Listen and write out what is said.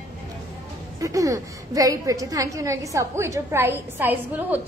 Very pretty, thank you Nargis আপু। এটার price সাইজগুলো হচ্ছে।